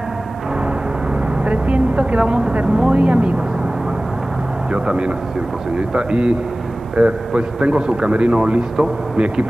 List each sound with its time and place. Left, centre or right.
1.4 s speech: right
4.7 s speech: right